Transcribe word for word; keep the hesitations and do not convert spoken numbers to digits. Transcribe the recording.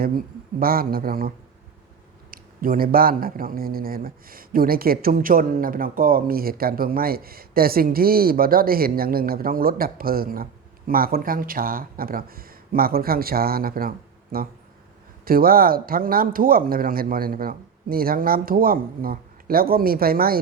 บ้านนะพี่น้องเนาะ อยู่ในบ้านนะพี่น้องนี่นี่เห็นไหมอยู่ในเขตชุมชนนะพี่น้องก็มีเหตุการณ์เพลิงไหม้แต่สิ่งที่บอดอได้เห็นอย่างหนึ่งนะพี่น้องรถดับเพลิงนะมาค่อนข้างช้านะพี่น้องมาค่อนข้างช้านะพี่น้องเนาะ ถือว่าทั้งน้ำท่วมนะพี่น้องเห็นบ่เนี่ยนะพี่น้องนี่ทั้งน้ำท่วมเนาะแล้วก็มีไฟไหม้